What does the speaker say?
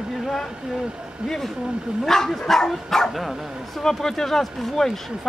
Deja că virusul încă nu a dispărut, Da. Să vă protejați pe voi și